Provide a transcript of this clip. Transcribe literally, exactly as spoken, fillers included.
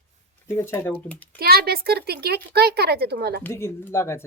ठीक आहे, छाया उठून. ती अभ्यास करते, घ्या की, काय करायचं तुम्हाला? देखील लागायचं.